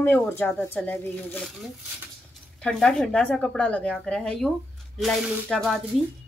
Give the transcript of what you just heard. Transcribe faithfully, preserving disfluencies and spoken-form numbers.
में और ज्यादा चले भी यो बल्क में। ठंडा ठंडा सा कपड़ा लगा करे है यो, लाइनिंग का बाद भी।